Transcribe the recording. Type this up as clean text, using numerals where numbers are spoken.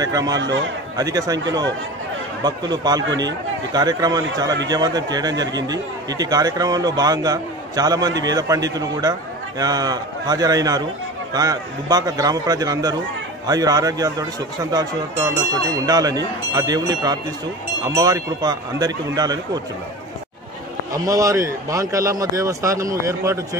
కార్యక్రమాల్లో అధిక సంఖ్యలో భక్తులు పాల్గొని ఈ కార్యక్రమాన్ని చాలా విజయవంతం చేయడం జరిగింది. ఇటు కార్యక్రమంలో భాగంగా చాలామంది వేద పండితులు కూడా హాజరైనారు. దుబ్బాక గ్రామ ప్రజలందరూ ఆయుర ఆరోగ్యాలతో సుఖ సంతోషాలతో ఉండాలని ఆ దేవుని ప్రార్థిస్తూ అమ్మవారి కృప అందరికీ ఉండాలని కోరుచున్నారు. అమ్మవారి మహంకాళమ్మ దేవస్థానము ఏర్పాటు.